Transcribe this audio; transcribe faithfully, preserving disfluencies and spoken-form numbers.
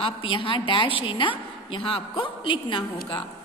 आप यहाँ डैश है ना, यहाँ आपको लिखना होगा।